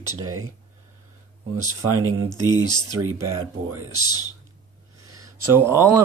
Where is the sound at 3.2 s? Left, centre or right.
Centre.